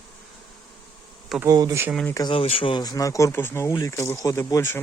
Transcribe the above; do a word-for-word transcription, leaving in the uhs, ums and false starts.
По поводу, ще мені казали, що на корпусного уліка виходить більше.